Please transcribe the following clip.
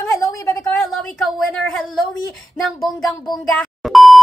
Hello, baby ko, hello, ka-winner, hello ng bonggang-bongga.